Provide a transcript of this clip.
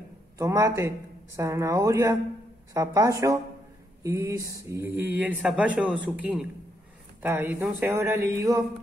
Tomate, zanahoria, zapallo y el zapallo zucchini. Y entonces ahora le digo.